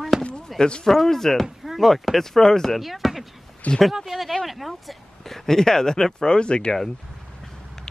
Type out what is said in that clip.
It's frozen. Look, it's frozen. Even if I could. What about the other day when it melted? Yeah, then it froze again.